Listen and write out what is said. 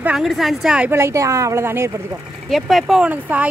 இப்போ அங்கிட்டு சாஞ்சிச்சா? இப்போ லைட்டாக அவ்வளோதான், நேர்படுத்திக்கோ. எப்போ எப்போ உனக்கு சாய்.